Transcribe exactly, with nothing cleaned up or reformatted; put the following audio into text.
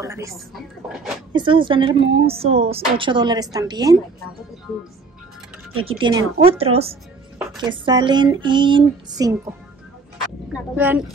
Dólares. Estos están hermosos, ocho dólares también. Y aquí tienen otros que salen en cinco. Vean.